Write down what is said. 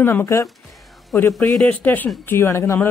നമുക്ക് ഒരു pre registration ചെയ്യുവാണെങ്കിൽ നമ്മൾ